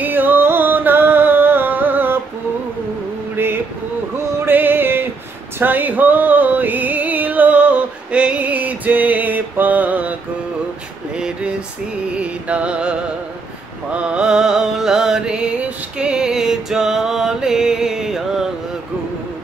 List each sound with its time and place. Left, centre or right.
0.0 s music: right
4.5 s music: right
11.1 s a sound: centre
12.2 s music: right